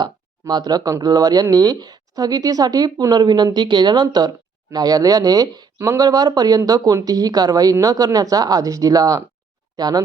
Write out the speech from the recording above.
मात्र कंकलवार यांनी स्थगितीसाठी पुनर्विनंती केल्यानंतर न्यायालयाने मंगळवारपर्यंत कोणतीही कारवाई न करण्याचा आदेश दिला. त्यानंतर.